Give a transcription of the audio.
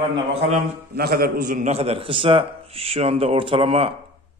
Bakalım ne kadar uzun, ne kadar kısa. Şu anda ortalama.